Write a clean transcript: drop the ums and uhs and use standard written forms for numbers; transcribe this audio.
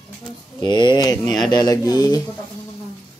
Okey, ni ada lagi.